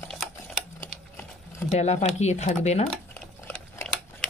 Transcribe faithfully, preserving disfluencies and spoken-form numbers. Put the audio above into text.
ডেলা পাকিয়ে থাকবে না।